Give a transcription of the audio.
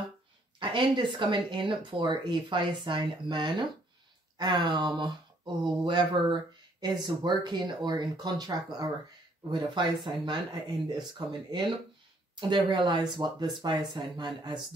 An end is coming in for a fire sign man. Whoever is working or in contract or with a fire sign man, an end is coming in. They realize what this fire sign man has.